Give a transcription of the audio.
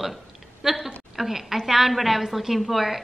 Okay, I found what I was looking for.